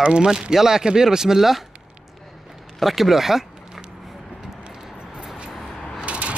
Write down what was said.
عموما يلا يا كبير، بسم الله، ركب لوحة.